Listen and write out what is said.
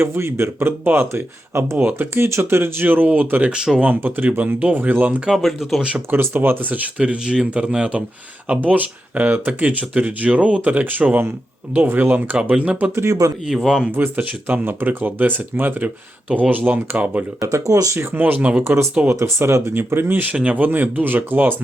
Вибір придбати або такий 4G роутер, якщо вам потрібен довгий LAN-кабель для того, щоб користуватися 4G інтернетом, або ж такий 4G роутер, якщо вам довгий LAN-кабель не потрібен і вам вистачить там, наприклад, 10 метрів того ж LAN-кабелю. Також їх можна використовувати всередині приміщення, вони дуже класно.